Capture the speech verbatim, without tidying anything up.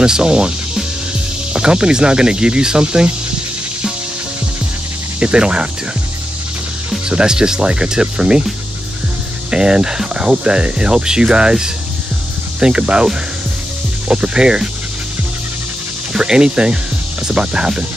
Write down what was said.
And so on. A company's not gonna give you something if they don't have to. So that's just like a tip from me. And I hope that it helps you guys think about or prepare for anything that's about to happen.